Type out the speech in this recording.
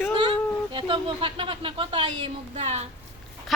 এত ফাকনা ফাকনা কথা এ মুগ্ধা।